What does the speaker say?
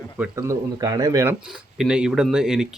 പെട്ടെന്ന് ഒന്ന് കാണുകയും വേണം. പിന്നെ ഇവിടെ നിന്ന് എനിക്ക്.